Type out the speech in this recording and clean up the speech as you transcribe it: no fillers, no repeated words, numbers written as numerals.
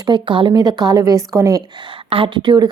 పై కాలు మీద కాలు వేసుకొని యాటిట్యూడ్.